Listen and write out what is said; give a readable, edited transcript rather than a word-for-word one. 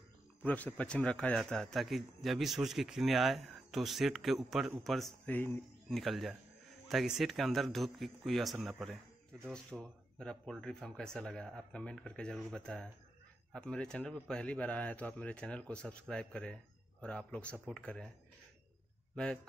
पूरब से पश्चिम रखा जाता है ताकि जब भी सूरज की किरणें आए तो सेट के ऊपर ऊपर से ही निकल जाए, ताकि सेट के अंदर धूप की कोई असर न पड़े। तो दोस्तों, मेरा पोल्ट्री फार्म कैसा लगा आप कमेंट करके ज़रूर बताएं। आप मेरे चैनल पर पहली बार आए हैं तो आप मेरे चैनल को सब्सक्राइब करें और आप लोग सपोर्ट करें। मैं।